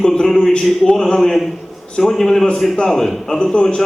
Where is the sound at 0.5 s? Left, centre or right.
Left.